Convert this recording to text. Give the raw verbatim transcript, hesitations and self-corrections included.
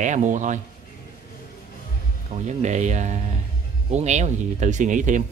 Rẻ mua thôi. Còn vấn đề à, uốn éo thì tự suy nghĩ thêm.